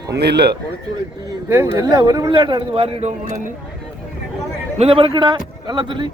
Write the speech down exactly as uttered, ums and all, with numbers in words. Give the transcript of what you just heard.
ഒന്നുമില്ല. എല്ലാം ഒരു പിള്ളേട്ടാ എടുത്ത് വാരിയിടും. നിന്നെ പെറുക്കിടാ വെള്ളത്തിൽ.